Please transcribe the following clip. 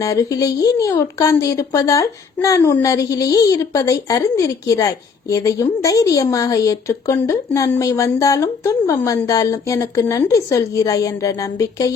அருகிலேயே நீ உட்கார்ந்து இருப்பதால் நான் உன் அருகிலேயே இருப்பதை அறிந்திருக்கிறாய். எதையும் தைரியமாக ஏற்றுக்கொண்டு நன்மை வந்தாலும் துன்பம் வந்தாலும் எனக்கு நன்றி சொல்கிறாய் என்ற நம்பிக்கை.